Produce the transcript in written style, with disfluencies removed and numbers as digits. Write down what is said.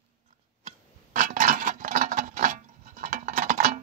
(no speech)